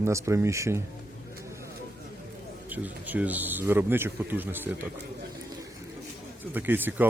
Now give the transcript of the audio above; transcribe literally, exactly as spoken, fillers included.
Одне з приміщень. Чи, чи з виробничих потужностей, так. Це такий цікавий.